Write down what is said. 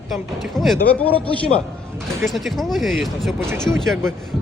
Там технологія, давай поворот плечима. Там, конечно, технологія є, там все по чуть-чуть, якби.